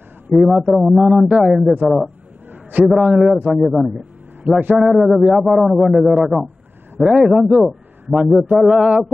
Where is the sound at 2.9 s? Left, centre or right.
Centre.